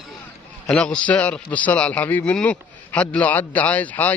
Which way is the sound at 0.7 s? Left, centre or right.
Centre.